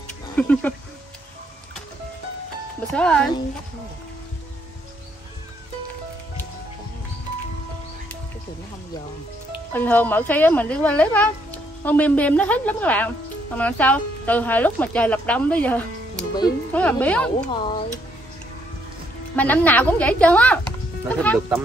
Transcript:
Bà sữa ơi. Cái thì nó không giòn. Bình thường mọi khi mình đi qua clip á, con Bim Bim nó thích lắm các bạn. Mà sao từ hồi lúc mà trời lập đông tới giờ nó làm biếng. Ngủ thôi. Mà năm nào cũng vậy trơn á. Nó thích được tắm.